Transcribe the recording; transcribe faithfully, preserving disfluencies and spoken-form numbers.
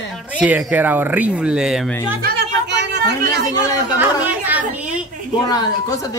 Sí, es que era horrible, men. Yo tenía porque A mí me enseñó la dentadura. A mí. Con la cosa de